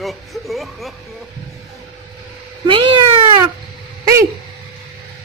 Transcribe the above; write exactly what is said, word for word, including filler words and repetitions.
Meow. Hey.